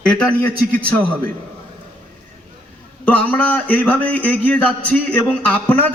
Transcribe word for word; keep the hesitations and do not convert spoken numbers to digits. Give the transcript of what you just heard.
এটা নিয়ে চিকিৎসাও হবে। তো আমরা এইভাবেই এগিয়ে যাচ্ছি এবং আপনাদের।